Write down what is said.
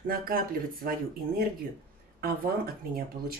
накапливать свою энергию, а вам от меня получать.